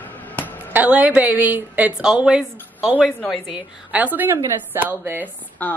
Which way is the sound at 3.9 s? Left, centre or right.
Right.